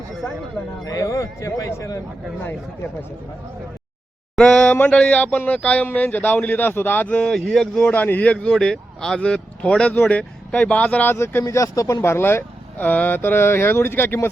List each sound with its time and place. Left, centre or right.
0.9 s speech: left
2.4 s speech: left
4.4 s speech: centre
4.7 s speech: left
7.3 s speech: centre
7.9 s speech: left
11.1 s speech: left
11.4 s speech: left
12.0 s speech: left